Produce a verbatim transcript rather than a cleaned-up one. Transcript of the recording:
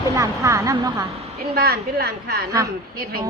เป็นร้านค้านำเนาะค่ะ เป็นบ้านเป็นร้านค้านำเฮ็ดให้